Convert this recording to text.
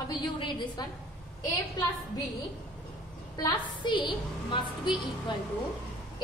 Will you read this one? A plus B plus C must be equal to